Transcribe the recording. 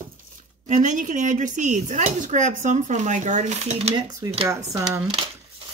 And then you can add your seeds. And I just grabbed some from my garden seed mix. We've got some